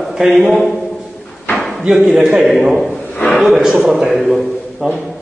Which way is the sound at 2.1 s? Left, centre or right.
Centre.